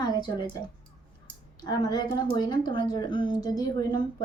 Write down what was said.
আগে চলে যায়। আর আমাদের এখানে হরিনাম, তোমরা যদি হরিনাম।